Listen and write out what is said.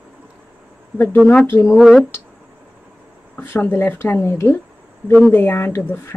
But do not remove it from the left hand needle. Bring the yarn to the front.